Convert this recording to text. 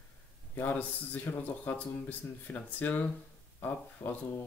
Ja, das sichert uns auch gerade so ein bisschen finanziell ab. Also.